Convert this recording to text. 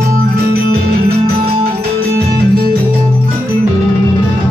(no speech)